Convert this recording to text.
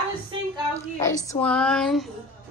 First one.